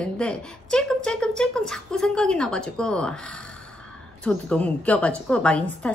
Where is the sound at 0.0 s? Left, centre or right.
Centre.